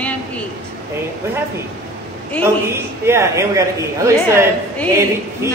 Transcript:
And eat. And we have heat. Eat. Oh, eat? Yeah, and we got to eat. I thought you said and heat.